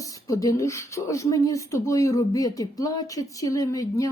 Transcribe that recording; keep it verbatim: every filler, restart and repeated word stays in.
Господи, ну що ж мені з тобою робити? Плаче цілими днями.